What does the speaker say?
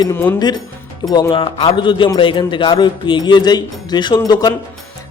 মন্দির। এবং আরও যদি আমরা এখান থেকে আরও একটু এগিয়ে যাই, রেশন দোকান।